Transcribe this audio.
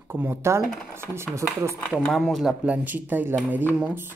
Como tal, ¿sí? Si nosotros tomamos la planchita y la medimos.